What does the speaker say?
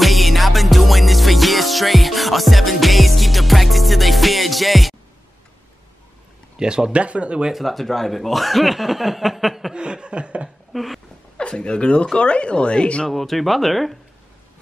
Hating, I've been doing this for years straight. All 7 days, keep the practice till they fear Jay. Yes, well, definitely wait for that to dry a bit more. I think they're going to look alright though, these. Not look too bad there.